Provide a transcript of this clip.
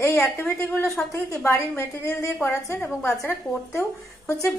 এই অ্যাক্টিভিটিগুলো সব থেকে কি বাড়ির মেটেরিয়াল দিয়ে করাচ্ছেন এবং বাচ্চারা করতেও হচ্ছে।